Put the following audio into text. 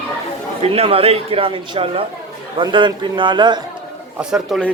பின்ன வர இருக்கிறாங்க இன்ஷா அல்லாஹ். வந்ததன் பின்னால அசர் தொழுகை.